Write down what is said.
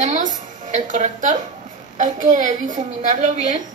Tenemos el corrector, hay que difuminarlo bien.